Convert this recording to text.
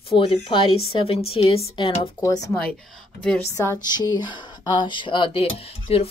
For the party 70s, and of course my Versace, the beautiful.